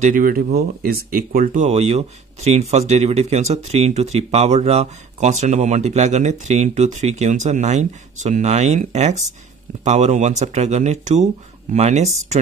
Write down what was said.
Derivative हो, is equal to, अब यो 3 फर्स्ट डेरिभेटिभ के हुन्छ? 3 into 3, power र constant number multiply गर्ने। 3 इन्टु 3 के हुन्छ? 9। सो 9x, पावरमा 1 subtract गर्ने, 2 माइनस।